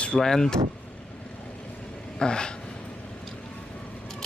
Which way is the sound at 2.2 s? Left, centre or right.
Left.